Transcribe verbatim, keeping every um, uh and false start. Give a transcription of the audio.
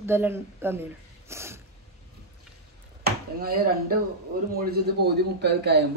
ഇതെല്ലാം തന്നീനു. ചങ്ങായി രണ്ട് ഒരു മുഴിച്ചത് പോതി മുക്കാൽ കയമ്പ്.